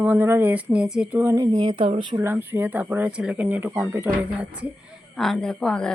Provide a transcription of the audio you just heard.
বন্ধুরা রেস্ট নিয়েছি একটুখানি, নিয়ে তারপরে শুনলাম, শুয়ে তারপরে ছেলেকে নিয়ে একটু কম্পিউটারে যাচ্ছি। আর দেখো আগে।